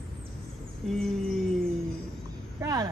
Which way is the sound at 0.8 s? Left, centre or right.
Centre.